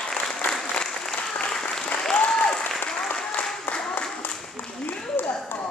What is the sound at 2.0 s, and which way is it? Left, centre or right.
Applause, left.